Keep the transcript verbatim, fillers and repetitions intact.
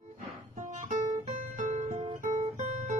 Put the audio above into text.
(no speech)